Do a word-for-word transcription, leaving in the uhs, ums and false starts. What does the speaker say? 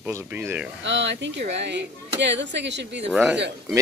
Supposed to be there. Oh, I think you're right. Yeah, it looks like it should be the Right. freezer.